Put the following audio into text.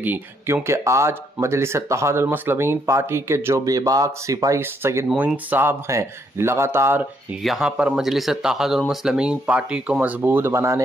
क्योंकि आज मजलिस इत्तेहादुल मुस्लिमीन पार्टी के जो बेबाक सिपाही सैयद मोइन साहब हैं, लगातार यहाँ पर मजलिस इत्तेहादुल मुस्लिमीन पार्टी को मजबूत बनाने।